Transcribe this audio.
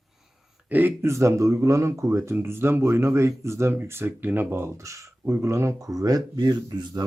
Eğik düzlemde uygulanan kuvvetin düzlem boyuna ve eğik düzlem yüksekliğine bağlıdır. Uygulanan kuvvet bir düzlem.